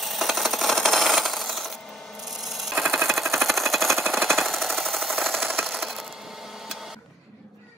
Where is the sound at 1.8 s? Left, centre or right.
Centre.